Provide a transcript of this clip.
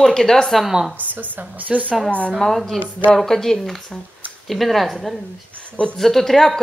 Да, сама? Все сама. Все сама, молодец, да, рукодельница. Тебе нравится, да, Ленусь? Вот зато тряпка.